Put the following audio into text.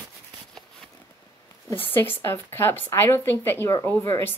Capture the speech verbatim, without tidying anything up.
The Six of Cups. I don't think that you are over a